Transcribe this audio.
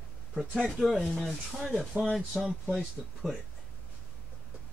Protector and then try to find some place to put it.